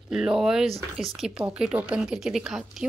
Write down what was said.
Lowers इसकी pocket open करके दिखाती हूँ।